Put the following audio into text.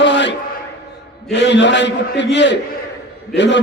লড়াই, যেই লড়াই করতে গিয়ে বেগম।